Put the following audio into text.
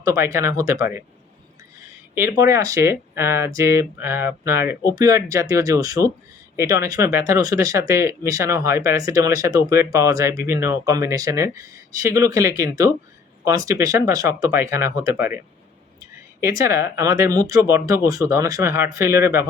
পায়খানা হতে পারে। এরপরে আসে যে আপনার ওপিওয়েড জাতীয় যে ওষুধ, এটা অনেক সময় ব্যথার ওষুধের সাথে মেশানো হয়, প্যারাসিটামলের সাথে ওপিওয়েড পাওয়া যায় বিভিন্ন কম্বিনেশনের, সেগুলো খেলে কিন্তু কনস্টিপেশন বা শক্ত পায়খানা হতে পারে। এছাড়া আমাদের মূত্রবর্ধক ওষুধ অনেক সময় হার্ট ফেলিওরে ব্যবহার।